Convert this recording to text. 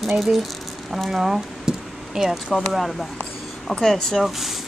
Maybe? I don't know. Yeah, it's called a Rattleback. Okay, so